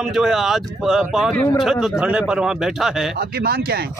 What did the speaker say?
हम जो है आज 5-6 धरने पर वहाँ बैठा है। आपकी मांग क्या है?